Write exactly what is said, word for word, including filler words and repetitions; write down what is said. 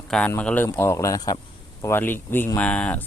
การมันก็เริ่มออกแล้วนะครับ เพราะว่าวิ่งมา